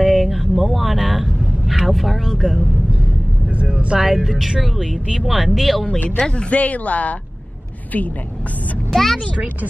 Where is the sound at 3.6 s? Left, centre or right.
Right.